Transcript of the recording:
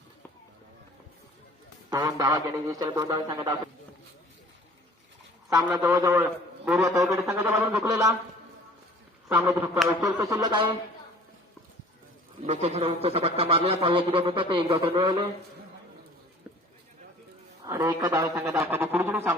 दोन धावा घेण्याची यश, दोन धावा संघात. सामना जवळजवळ मोरया तळकडे संघाच्या बाजूने झुकलेला. सामन्यात फक्त अवसर शिल्लक आहे. लेखक उंच फटका मारलेला. पाहूया किती मिळतात. एक धाव मिळवले आणि एका धावा संघात पुढे.